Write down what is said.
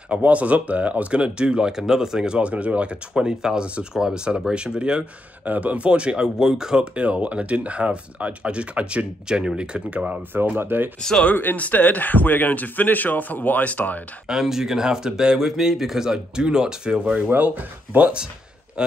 And whilst I was up there, I was going to do like another thing as well. I was going to do like a 20,000 subscriber celebration video. But unfortunately, I woke up ill and I didn't have, I genuinely couldn't go out and film that day. So instead, we're going to finish off what I started. And you're going to have to bear with me because I do not feel very well, but